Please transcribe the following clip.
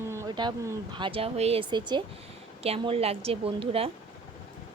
ওটা ভাজা হয়ে এসেছে। কেমন লাগছে বন্ধুরা?